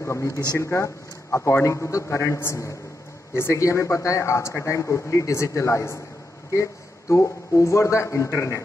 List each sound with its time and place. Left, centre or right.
0.0 s a man's voice: left